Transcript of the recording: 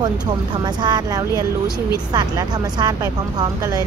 คนชมธรรมชาติแล้วเรียนรู้ชีวิตสัตว์และธรรมชาติไปพร้อมๆกันเลย